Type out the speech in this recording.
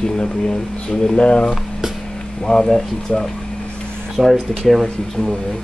Heating up again. So then now, while that heats up, sorry if the camera keeps moving.